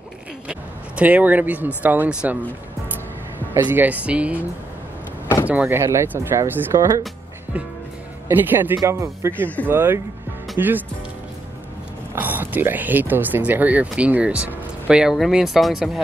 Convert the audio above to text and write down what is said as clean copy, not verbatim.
Today we're gonna be installing some, as you guys see, aftermarket headlights on Travis's car. And he can't take off a freaking plug. He just, oh dude, I hate those things. They hurt your fingers. But yeah, we're gonna be installing some